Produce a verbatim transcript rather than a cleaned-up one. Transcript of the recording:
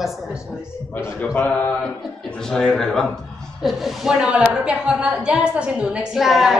Eso es. Bueno, yo para... Eso es irrelevante. Bueno, la propia jornada ya está siendo un éxito, Claro. La.